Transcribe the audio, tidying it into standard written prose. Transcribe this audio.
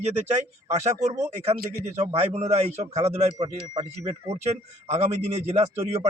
যেতে চাই। আশা করব এখান থেকে যেসব ভাই বোনেরা এইসব খেলাধুলায় পার্টিসিপেট করছেন, আগামী দিনে জেলাস্তরীয়।